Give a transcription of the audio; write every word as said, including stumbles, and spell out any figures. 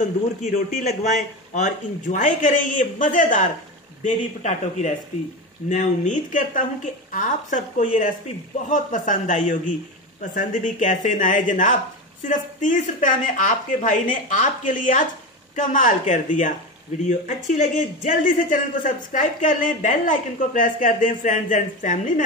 तंदूर की रोटी लगवाएं और इंजॉय करें ये मज़ेदार बेबी पोटैटो की रेसिपी। मैं उम्मीद करता हूं कि आप सबको ये रेसिपी बहुत पसंद आई होगी। पसंद भी कैसे ना आए जनाब, सिर्फ तीस रुपए में आपके भाई ने आपके लिए आज कमाल कर दिया। वीडियो अच्छी लगे जल्दी से चैनल को सब्सक्राइब कर लें, बेल आइकन को प्रेस कर दें, friends and family.